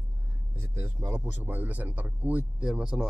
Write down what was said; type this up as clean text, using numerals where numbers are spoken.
Ja sitten jos mä lopussa, kun mä yleensä en tarvitse kuittia, niin mä sanon.